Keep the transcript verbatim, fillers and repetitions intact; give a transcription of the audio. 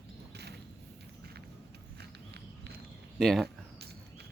เนี่ยฮะ